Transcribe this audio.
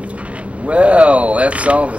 Well, that's all the